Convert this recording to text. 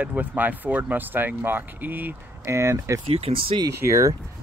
With my Ford Mustang Mach-E, and if you can see here,